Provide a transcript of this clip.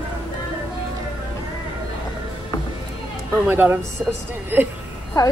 Oh my god, I'm so stupid.